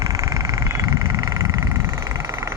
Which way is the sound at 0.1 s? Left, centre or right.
Right.